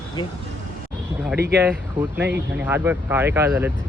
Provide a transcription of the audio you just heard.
ये गाडी काय होत नाही आणि हात बघ काळे काळे झालेत.